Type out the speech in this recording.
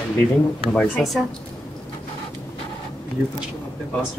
Leaving, bye sir. ये अपने पास।